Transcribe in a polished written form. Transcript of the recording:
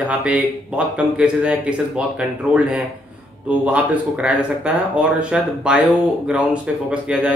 जहाँ पे बहुत कम केसेस हैं, केसेस बहुत कंट्रोल्ड हैं, तो वहाँ पे उसको कराया जा सकता है। और शायद बायो ग्राउंड्स पे फोकस किया जाए।